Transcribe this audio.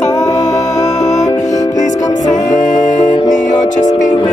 Please come save me or just be.